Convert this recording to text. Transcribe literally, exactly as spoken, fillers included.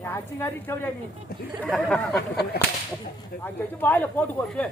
அச்சிங்காரி தேவையா நீ? அங்கே வாயில போட்டு போச்சு.